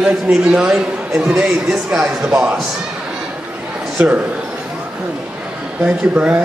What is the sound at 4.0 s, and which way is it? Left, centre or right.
Speech, right.